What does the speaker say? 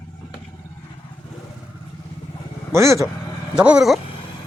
বসে গেছো? যাবো বের ঘর।